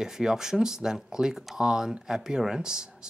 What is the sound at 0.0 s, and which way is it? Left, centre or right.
Speech, centre.